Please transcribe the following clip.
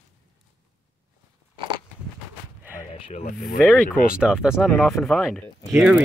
Very cool stuff. That's not an often find. Here we